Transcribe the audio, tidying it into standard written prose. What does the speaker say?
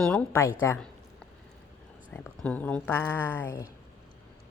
ลงไปจ้ะ ใส่บักหุ่งลงไป